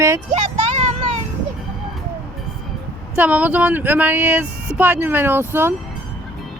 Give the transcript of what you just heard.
Evet. Ya ben ama örümcek adamı. Tamam, o zaman Ömer Yağız Spiderman olsun.